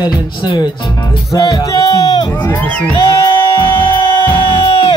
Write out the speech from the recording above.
And Serge, his brother on the keys. Let's hear for Serge.